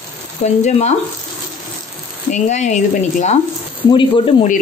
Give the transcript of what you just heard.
கொஞ்சமாக வெங்காயம் இது பண்ணிக்கலாம். மூடி போட்டு மூடி.